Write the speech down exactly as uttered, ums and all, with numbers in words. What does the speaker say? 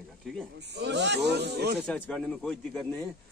ठीक है, तो एक्सरसाइज करने में कोई दिक्कत नहीं है।